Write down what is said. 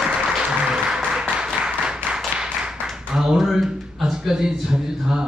아, 오늘 아직까지 자리를 다